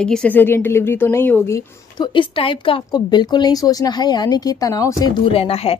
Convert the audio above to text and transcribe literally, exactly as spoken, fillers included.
Caesarean delivery तो नहीं होगी। तो इस टाइप का आपको बिल्कुल नहीं सोचना है, यानी कि तनाव से दूर रहना है।